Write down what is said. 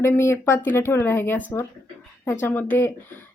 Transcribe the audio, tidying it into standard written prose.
मी एक पातेलं ठेवलेलं आहे गॅसवर, त्याच्यामध्ये.